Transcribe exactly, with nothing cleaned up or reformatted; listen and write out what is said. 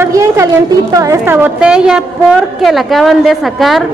Bien calientito esta botella porque la acaban de sacar.